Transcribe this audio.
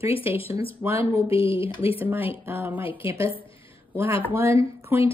Three stations. One will be, at least in my campus, we'll have one coin